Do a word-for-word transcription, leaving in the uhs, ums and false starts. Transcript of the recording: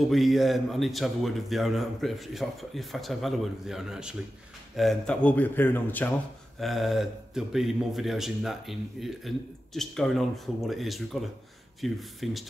Will be, um, I need to have a word with the owner. I'm pretty, if I, in fact, I've had a word with the owner actually. Um, that will be appearing on the channel. Uh, there'll be more videos in that, in, and just going on for what it is. We've got a few things to